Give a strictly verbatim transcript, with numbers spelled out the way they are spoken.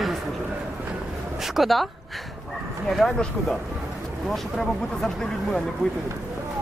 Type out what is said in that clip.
Заслужили. Шкода? Ні, реально шкода. Тому що треба бути завжди людьми, а не бити.